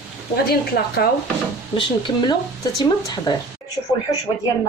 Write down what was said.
وغادي نتلاقاو باش نكملوا تتمة التحضير. شوفوا الحشوه ديالنا.